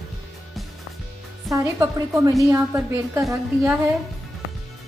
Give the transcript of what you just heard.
सारे पपड़ी को मैंने यहाँ पर बेल कर रख दिया है।